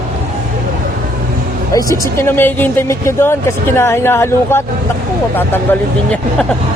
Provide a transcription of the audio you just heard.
Ay, siksik nyo na maigi yung damit nyo doon kasi kinahinahalukat. Naku, tatanggalin din yan.